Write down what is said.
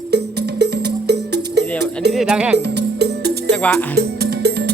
นี่เด้ อันนี้นี่ดังแฮง จังหวะ